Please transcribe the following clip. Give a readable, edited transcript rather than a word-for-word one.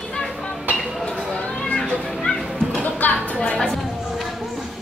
구독과 좋아요.